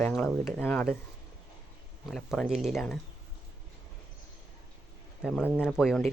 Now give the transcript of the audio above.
ഞങ്ങളെ വീട് നാട് മലപ്പുറം ജില്ലയിലാണ്. അപ്പം നമ്മളിങ്ങനെ പോയിക്കൊണ്ടിരിക്കും.